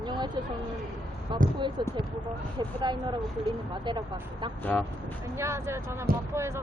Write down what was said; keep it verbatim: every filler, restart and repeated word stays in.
안녕하세요. 저는 마포에서 제브라, 제브라이너라고 불리는 마대라고 합니다. 자. 안녕하세요. 저는 마포에서.